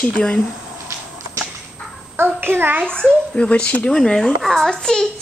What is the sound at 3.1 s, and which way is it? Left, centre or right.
Speech, left.